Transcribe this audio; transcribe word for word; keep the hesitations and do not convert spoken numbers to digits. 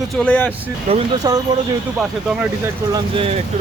চলে আসছি রবীন্দ্র সরোবরও যেহেতু পাশে, তো আমরা ডিসাইড করলাম যে একটু।